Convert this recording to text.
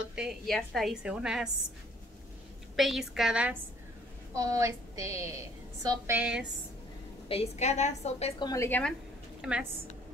Ya hasta hice unas pellizcadas o sopes, pellizcadas, sopes, como le llaman. ¿Qué más?